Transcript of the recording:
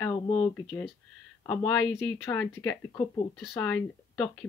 Mortgages? And why is he trying to get the couple to sign documents?